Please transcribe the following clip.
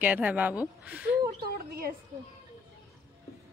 कह रहा है बाबू? तोड़ दिया इसको।